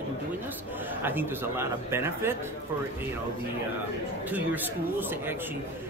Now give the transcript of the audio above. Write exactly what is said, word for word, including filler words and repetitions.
In doing this. I think there's a lot of benefit for you know the uh, two-year schools to actually.